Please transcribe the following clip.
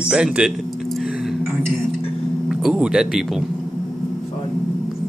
Bend it. Are dead. Ooh, dead people. Fun.